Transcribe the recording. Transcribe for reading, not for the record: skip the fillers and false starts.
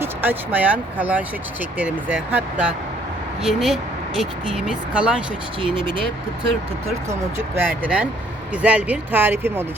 Hiç açmayan kalanço çiçeklerimize, hatta yeni ektiğimiz kalanço çiçeğini bile pıtır pıtır tomurcuk verdiren güzel bir tarifim olacak.